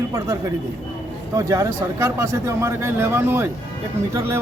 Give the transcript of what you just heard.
પડતર કરી દે. તો જ્યારે સરકાર પાસેથી અમારે કંઈ લેવાનું હોય, એક મીટર લેવા.